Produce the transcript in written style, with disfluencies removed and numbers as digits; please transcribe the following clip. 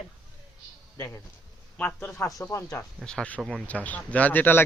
দেখেন মাত্র 750। 750, যার যেটা লাগে।